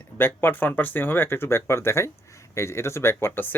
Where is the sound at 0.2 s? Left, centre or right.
Left.